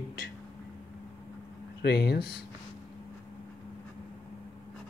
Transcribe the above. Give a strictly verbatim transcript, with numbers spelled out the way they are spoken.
It rains.